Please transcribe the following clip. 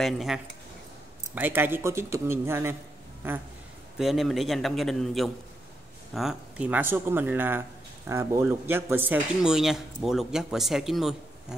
Này ha. 7 cây chỉ có 90.000 thôi anh em ha. Vì anh em mình để dành trong gia đình mình dùng. Đó, thì mã số của mình là bộ lục giác Vercel 90 nha, bộ lục giác Vercel 90.